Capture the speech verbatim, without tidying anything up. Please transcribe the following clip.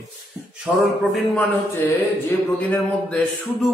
সরল প্রোটিন মানে হচ্ছে যে প্রোটিনের মধ্যে শুধু